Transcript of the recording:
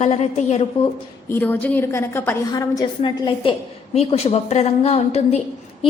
Colour అయితే ఎరుపు. ఈరోజు మీరు కనుక పరిహారం చేసినట్లయితే మీకు శుభప్రదంగా ఉంటుంది. ఈ